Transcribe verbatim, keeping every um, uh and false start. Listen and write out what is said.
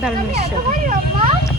দারুণ।